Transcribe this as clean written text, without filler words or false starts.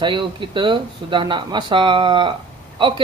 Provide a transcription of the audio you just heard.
Sayur kita sudah nak masak. Okey.